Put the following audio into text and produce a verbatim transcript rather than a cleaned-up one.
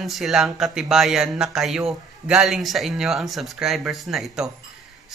Silang katibayan na kayo, galing sa inyo ang subscribers na ito.